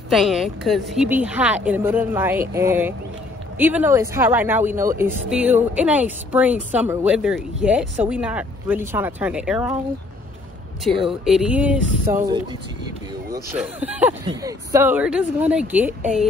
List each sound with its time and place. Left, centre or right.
0.1 s speech: centre
10.8 s speech: centre